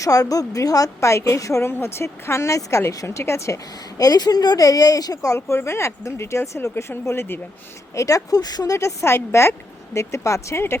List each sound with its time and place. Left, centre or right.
0.0 s a woman's voice: left
1.7 s speech: left
3.9 s speech: left
5.5 s speech: left
7.9 s speech: left